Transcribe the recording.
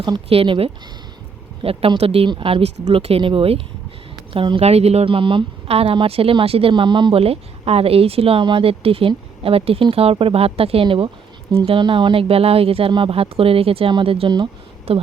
এখন খেয়ে নেবে একটা মতো ডিম আর বিস্কুটগুলো খেয়ে নেবে ওই, কারণ গাড়ি দিল ওর মাম্মাম। আর আমার ছেলে মাসিদের মাম্মাম বলে। আর এই ছিল আমাদের টিফিন। এবার টিফিন খাওয়ার পরে ভাতটা খেয়ে নেব, কেননা অনেক বেলা হয়ে গেছে আর মা ভাত করে রেখেছে আমাদের জন্য। তো।